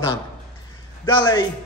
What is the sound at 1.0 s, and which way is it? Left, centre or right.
Speech, centre.